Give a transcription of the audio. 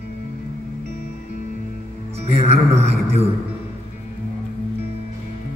Man, I don't know how you do it.